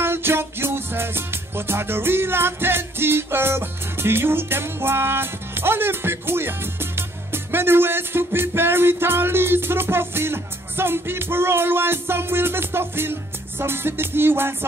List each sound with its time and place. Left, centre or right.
0.0 s music: right